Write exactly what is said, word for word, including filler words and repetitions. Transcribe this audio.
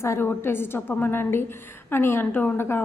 ఒట్టేసి చెప్పమనండి అని అంటూ ఉండగా.